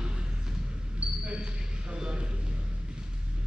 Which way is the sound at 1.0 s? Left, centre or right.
Right.